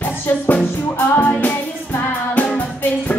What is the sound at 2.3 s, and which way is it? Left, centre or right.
Music, left.